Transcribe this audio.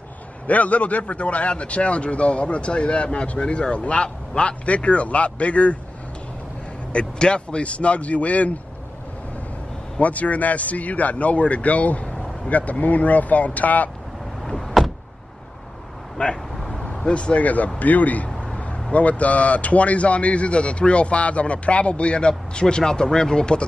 They're a little different than what I had in the Challenger, though. I'm gonna tell you that much, man. These are a lot, lot thicker, a lot bigger. It definitely snugs you in. Once you're in that seat, you got nowhere to go. We got the moonroof on top. Man, this thing is a beauty. Went with the 20s on these. These are the 305s. I'm gonna probably end up switching out the rims and we'll put the